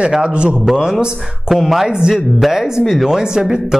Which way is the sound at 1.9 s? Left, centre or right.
Right.